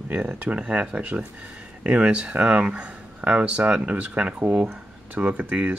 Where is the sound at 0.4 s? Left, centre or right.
Right.